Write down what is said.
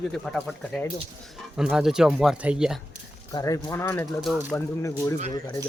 કે ફટાફટ ઘરે આવી જાઓ. અને આ તો ચો મોર થઈ ગયા. ઘરે ફોન આવે ને એટલે તો બંદૂકની ગોળી ગોળ કરી દો.